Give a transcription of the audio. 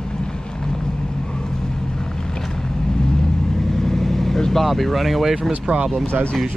There's Bobby running away from his problems as usual.